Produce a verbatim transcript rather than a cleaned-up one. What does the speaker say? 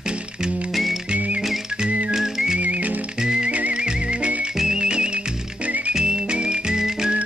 (no speech)